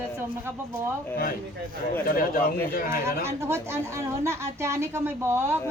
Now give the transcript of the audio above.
สมนะครับบ่บอก ใช่ เจ้าเดี๋ยวจะเอางูจะให้แล้วเนาะ อันหัวหน้าอาจารย์นี่ก็ไม่บอก